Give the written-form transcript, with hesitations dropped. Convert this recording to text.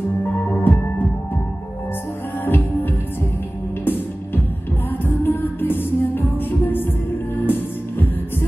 Сохрани мой день, эту надпись не нужно стирать.